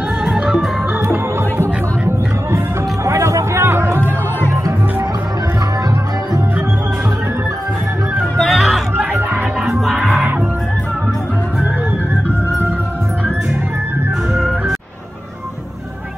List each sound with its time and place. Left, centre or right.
1.6 s music: right
3.1 s a sound: right
8.4 s music: centre
8.9 s music: right
9.8 s music: centre
14.3 s music: centre